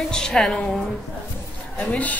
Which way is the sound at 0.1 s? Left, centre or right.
Centre.